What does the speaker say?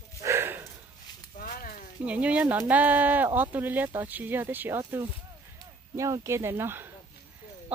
Nhỏ như nó nè, ô tô lên tao chỉ giờ tới chỉ ô tô nhau kia này nó.